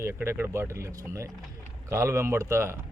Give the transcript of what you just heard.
ఎక్కడెక్కడ bottle next ఉన్నాయి, కాలువ వెంబడతా.